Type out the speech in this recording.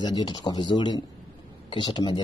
Wachezaji wetu tuko vizuri, kesho.